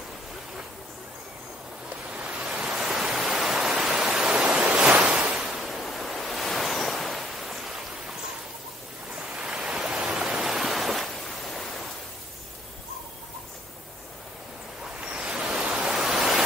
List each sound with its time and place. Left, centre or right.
2.3 s waves: right
2.6 s waves: centre
3.0 s waterfall: centre
4.5 s waves: right
5.1 s a sound: centre
5.6 s waves: centre
9.1 s waves: right
10.3 s ocean: centre
15.0 s a sound: centre